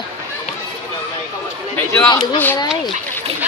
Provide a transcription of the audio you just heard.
Thấy chưa? Đứng ra đây.